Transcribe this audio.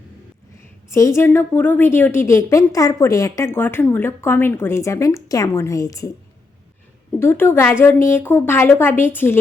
সেই জন্য পুরো ভিডিওটি দেখবেন, তারপরে একটা গঠনমূলক কমেন্ট করে যাবেন কেমন হয়েছে। দুটো গাজর নিয়ে খুব ভালোভাবে ছিলে।